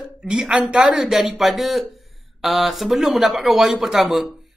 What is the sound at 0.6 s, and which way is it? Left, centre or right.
Speech, right.